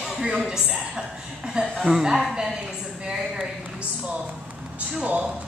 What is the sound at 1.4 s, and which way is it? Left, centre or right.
A woman's voice, centre.